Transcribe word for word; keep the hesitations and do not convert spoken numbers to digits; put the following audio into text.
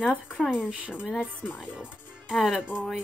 Enough crying, show me that smile. Attaboy.